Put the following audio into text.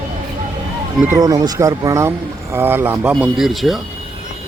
મિત્રો, નમસ્કાર, પ્રણામ. આ લાંભા મંદિર છે.